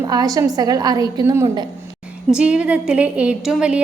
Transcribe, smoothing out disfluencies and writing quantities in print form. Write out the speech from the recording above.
ആശംസകൾ അറിയിക്കുന്നുമുണ്ട്. ജീവിതത്തിലെ ഏറ്റവും വലിയ